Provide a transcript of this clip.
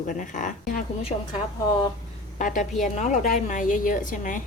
กันนะคะนี่ค่ะคุณผู้ชมคะพอปลาตะเพียนเนาะเราได้มาเยอะๆใช่ไหม